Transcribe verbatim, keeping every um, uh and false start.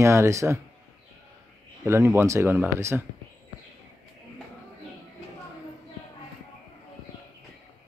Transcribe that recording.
यहाँ रहेछ, यसलाई पनि बोन्साई गर्नुभएको रहेछ।